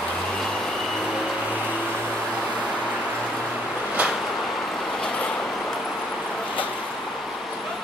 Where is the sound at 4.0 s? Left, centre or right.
Centre.